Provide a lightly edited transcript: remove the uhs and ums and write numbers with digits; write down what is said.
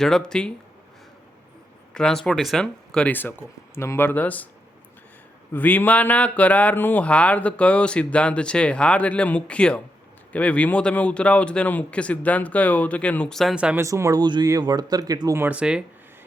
ઝડપથી ટ્રાન્સપોર્ટેશન કરી શકો. નંબર 10, વીમાના કરારનું હાર્દ કયો સિદ્ધાંત છે? હાર્દ એટલે મુખ્ય, કે ભાઈ વીમો તમે ઉતરાવો છો તેનો મુખ્ય સિદ્ધાંત કયો? તો કે નુકસાન સામે શું મળવું જોઈએ? વળતર કેટલું મળશે?